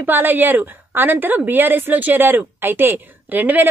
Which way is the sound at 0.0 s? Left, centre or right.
Right.